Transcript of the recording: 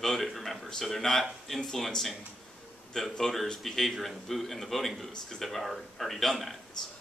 Voted, remember, so they're not influencing the voters' behavior in the voting booths because they've already done that.